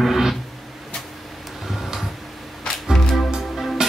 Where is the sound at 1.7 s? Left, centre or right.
Centre.